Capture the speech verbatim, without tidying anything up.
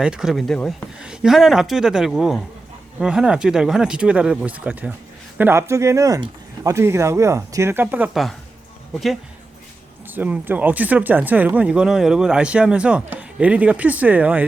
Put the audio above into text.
나이트클럽인데 거의. 이 하나는 앞쪽에다 달고, 어, 하나는 앞쪽에 달고 하나는 뒤쪽에 달아도 멋있을 것 같아요. 근데 앞쪽에는 앞쪽에 이렇게 나오고요. 뒤에는 깜빡깜빡. 오케이? 좀, 좀 억지스럽지 않죠, 여러분? 이거는 여러분 알씨 하면서 엘이디가 필수예요.